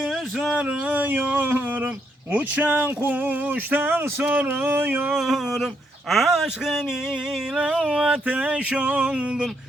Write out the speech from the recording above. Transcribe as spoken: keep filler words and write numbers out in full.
Yüz arıyorum, uçan kuştan soruyorum. Aşkın ile ateş oldum.